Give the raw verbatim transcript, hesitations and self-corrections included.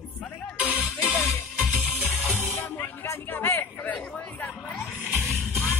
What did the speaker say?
निकाल निकाल।